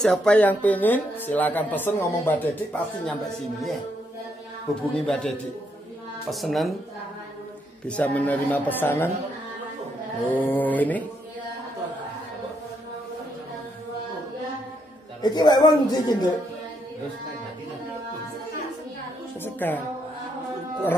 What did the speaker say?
Siapa yang pengen silakan pesen, ngomong Mbak Dedi pasti nyampe sini ya. Hubungi Mbak Dedi. Pesanan bisa menerima pesanan. Oh, ini. Iki wae wong ndi iki, Nduk? Sekar.